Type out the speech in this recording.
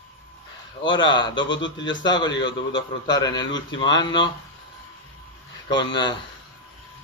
Ora, dopo tutti gli ostacoli che ho dovuto affrontare nell'ultimo anno, con